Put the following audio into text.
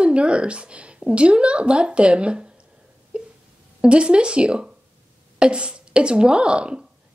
A nurse, do not let them dismiss you. It's wrong.